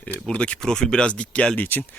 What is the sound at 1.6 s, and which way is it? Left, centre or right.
Speech, left.